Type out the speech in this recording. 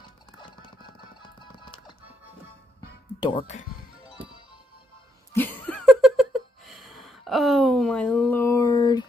Dork. Oh my lord.